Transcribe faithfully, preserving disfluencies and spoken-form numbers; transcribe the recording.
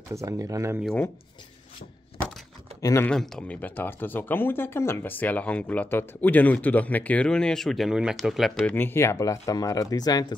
Ez annyira nem jó. Én nem, nem tudom, mibe tartozok. Amúgy nekem nem veszi el a hangulatot. Ugyanúgy tudok neki örülni, és ugyanúgy meg tudok lepődni. Hiába láttam már a dizájnt, ez.